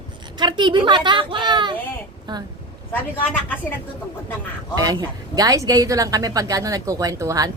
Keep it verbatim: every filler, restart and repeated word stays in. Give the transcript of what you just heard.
Kartibi mata ko ah. Ah. Sabi ko, anak, kasi nagtutungkod na nga ako. Ayan. Guys, ganito lang kami pag ano nagkukwentuhan.